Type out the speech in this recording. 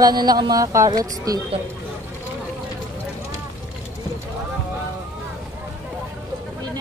Wala na lang ang mga carrots dito.